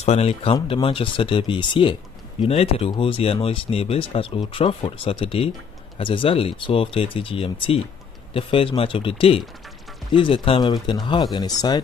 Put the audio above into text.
Finally come, the Manchester derby is here. United will host their noisy neighbours at Old Trafford Saturday at exactly 12:30 GMT, the first match of the day. This is the time Erik ten Hag and his side